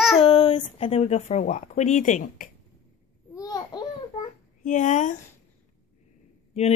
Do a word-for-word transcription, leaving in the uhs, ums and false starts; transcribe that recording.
Clothes, and then we go for a walk. What do you think? Yeah? You gonna